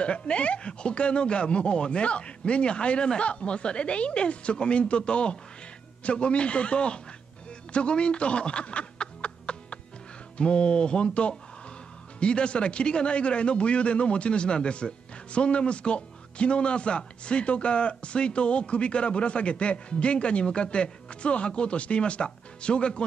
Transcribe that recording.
ね。他のがもうね、目に入らない。そう、もうそれでいいんです。チョコミントとチョコミントとチョコミント。もう本当言い出したらキリがないぐらいの武勇伝の持ち主なんです。そんな息子、昨日の朝、水筒を首からぶら下げて玄関に向かって靴を履こうとしていました。小学校